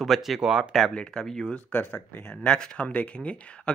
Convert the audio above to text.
तो बच्चे को आप टैबलेट का भी यूज़ कर सकते हैं। नेक्स्ट हम देखेंगे।